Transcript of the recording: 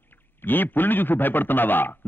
ఈ పులిని చూసి భయపడుతున్నావా?